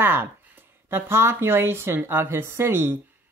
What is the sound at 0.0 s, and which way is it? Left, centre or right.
Speech, right.